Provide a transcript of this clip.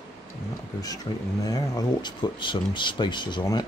And that'll go straight in there. I ought to put some spacers on it.